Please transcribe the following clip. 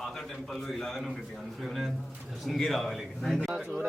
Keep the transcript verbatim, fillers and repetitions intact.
పాత టెంపుల్లో ఇలాగనే ఉండేది, అందులో ఏమైనా కుంగి రావాలి.